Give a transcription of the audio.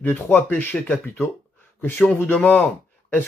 Des trois péchés capitaux, que si on vous demande, est-ce